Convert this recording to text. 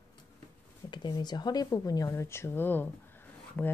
이렇게 되면 이제 허리 부분이 얼추 모양이.